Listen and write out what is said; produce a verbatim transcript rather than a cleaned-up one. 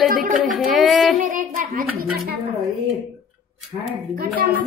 दिख रहे हैं। मेरा एक बार हाथ भी कटा था। कटा।